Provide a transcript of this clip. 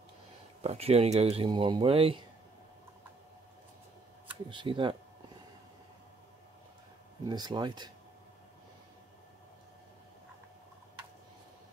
Battery only goes in one way. You can see that in this light.